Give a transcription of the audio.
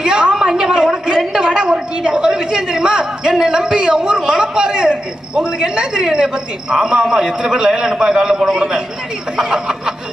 ஆமா, இங்க பாரு, உனக்கு 2 வடை ஒரு டீ தான். ஒரு விஷயம் தெரியுமா, என்னை நம்பி என் ஊர் மணப்பாறையே இருக்கு. உங்களுக்கு என்ன தெரியும் என்னை பத்தி? ஆமா ஆமா, எத்தனை பேர் லைன்ல நிப்பாங்க காலைல போன உடனே.